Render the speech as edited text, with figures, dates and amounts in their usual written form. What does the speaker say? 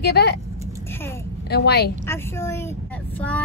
Give it? 10. And why? Actually, 5.